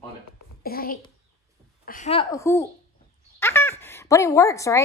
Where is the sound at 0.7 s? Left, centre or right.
Left.